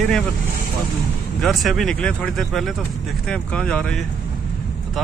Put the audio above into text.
रहे हैं, घर से अभी निकले थोड़ी देर पहले, तो देखते हैं अब कहाँ जा रहे हैं। बता।